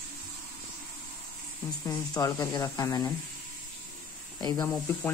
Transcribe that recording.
इसमें इंस्टॉल करके रखा है मैंने। एकदम ओपी फ़ोन।